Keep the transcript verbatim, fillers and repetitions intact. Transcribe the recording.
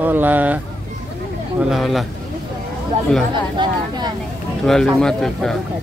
Oleh. Oleh oleh. Oleh. dua lima tiga.